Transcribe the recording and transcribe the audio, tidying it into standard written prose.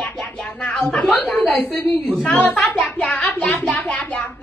Pịa pịa na The only thing that is saving you is Na ọta pịa pịa apịa apịa apịa apịa.